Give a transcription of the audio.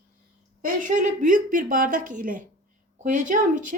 Ben şöyle büyük bir bardak ile koyacağım için.